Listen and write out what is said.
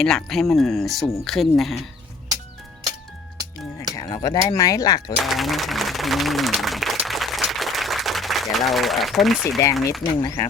หลักให้มันสูงขึ้นนะคะ นี่แหละค่ะเราก็ได้ไม้หลักแล้วนะคะนี่ เดี๋ยวเราพ่นสีแดงนิดนึงนะคะ